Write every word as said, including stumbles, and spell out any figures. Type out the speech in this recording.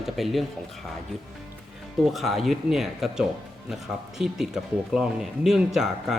จะเป็นเรื่องของขายึด ตัวขายึดเนี่ยกระจกนะครับที่ติดกับตัวกล้องเนี่ยเนื่องจากการ